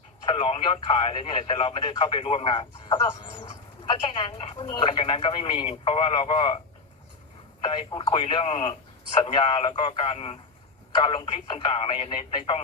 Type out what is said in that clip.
ฉลองยอดขายอะไรนี่แหละแต่เราไม่ได้เข้าไปร่วมงาน ก็แค่นั้น หลังจากนั้นก็ไม่มี เพราะว่าเราก็ได้พูดคุยเรื่องสัญญาแล้วก็การลงคลิปต่างๆ ในช่อง